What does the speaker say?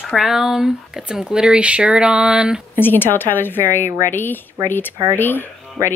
Crown, got some glittery shirt on. As you can tell, Tyler's very ready, ready to party, ready.